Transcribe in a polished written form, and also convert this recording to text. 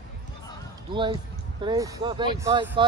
2, 3, vai, vai, vai.